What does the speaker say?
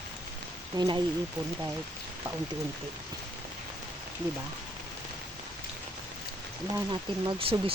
May naiipon kahit paunti-unti. Di ba? Kailangan natin magsubi.